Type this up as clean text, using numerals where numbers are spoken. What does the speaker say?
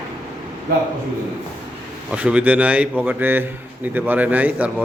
অসুবিধা নাই, পকেটে নিতে পারে নাই। তারপর।